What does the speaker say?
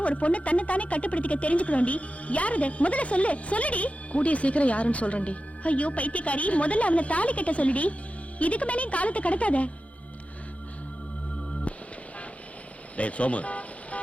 ஒரு பொண்ணு தன்னை தானே கட்டுப்படுத்திக்க தெரிஞ்சுக்கணும்டி. யாருது முதல்ல சொல்லு, சொல்லுடி. கூடிய சீக்கிரம் யாருன்னு சொல்றேன்டி. ஐயோ பைத்தியக்காரி, முதல்ல அவனை தாலி கட்ட சொல்லுடி. இதுக்கு மேலேயும் காலத்தை கடத்தாத. டேய் சோமு.